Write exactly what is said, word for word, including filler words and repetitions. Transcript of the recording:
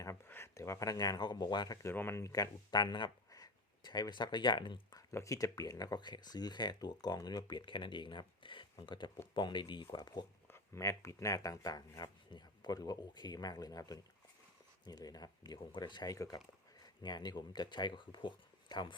นะครับ แต่ว่าพนักงานเขาก็บอกว่าถ้าเกิดว่ามันมีการอุดตันนะครับ ใช้ไปสักระยะหนึ่งเราคิดจะเปลี่ยนแล้วก็แค่ซื้อแค่ตัวกรองนี้มาเปลี่ยนแค่นั้นเองนะครับ มันก็จะปกป้องได้ดีกว่าพวกแมสปิดหน้าต่างๆนะครับนี่ครับก็ถือว่าโอเคมากเลยนะครับตัวนี้ นี่เลยนะครับ เดี๋ยวผมก็จะใช้เกี่ยวกับ งานที่ผมจะใช้ก็คือพวกทำ